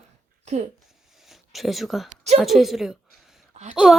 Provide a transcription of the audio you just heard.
그 죄수가. 아, 죄수래요. 아,